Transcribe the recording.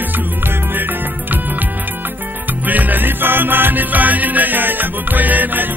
Nwe mmeri. Onye na n'ife ọma n'ife anyị na ya ya bụ kwenye na.